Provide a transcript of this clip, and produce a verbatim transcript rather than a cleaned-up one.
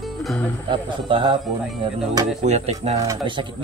Tapos so kahapon, meron na Kuya Tek na may sakit.